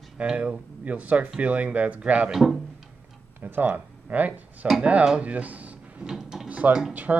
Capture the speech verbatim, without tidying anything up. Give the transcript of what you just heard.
And you'll, you'll start feeling that it's grabbing. It's on, right? So now you just start turning.